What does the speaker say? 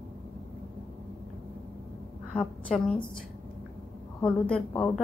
Half চামচ হলুদের powder.